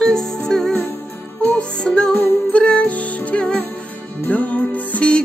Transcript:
Wszyscy usną wreszcie, noc i